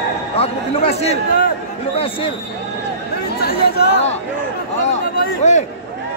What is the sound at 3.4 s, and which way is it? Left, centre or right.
Speech, left.